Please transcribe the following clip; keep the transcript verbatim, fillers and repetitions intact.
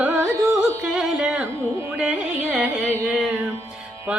கலமுடைய.